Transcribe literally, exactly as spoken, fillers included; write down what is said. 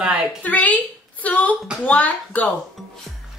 Like three, two, one, go.